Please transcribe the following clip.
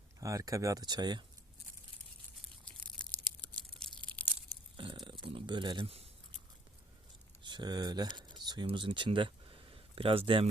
Harika bir ada çayı. Bunu bölelim. Şöyle suyumuzun içinde biraz demli.